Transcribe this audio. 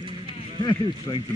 Hey, thanks.